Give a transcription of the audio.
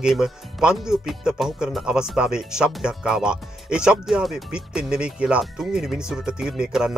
වගේම පන්දුව පිත්ත පහු කරන අවස්ථාවේ ශබ්දයක් ආවා. ඒ ශබ්දය ආවේ පිත්තෙන් නෙවෙයි කියලා තුන්වෙනි විනිසුරුට තීරණය කරන්න.